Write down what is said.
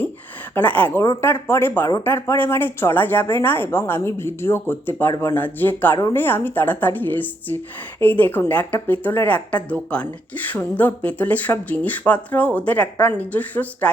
কারণ 11টার পরে 12টার পরে মানে চলা যাবে না এবং আমি ভিডিও করতে পারবো না, যে কারণে আমি তাড়াতাড়ি এসেছি। এই দেখুন একটা পেতলের একটা দোকান, কি সুন্দর পেতলের সব জিনিসপত্র, ওদের একটা নিজস্ব স্টাইল।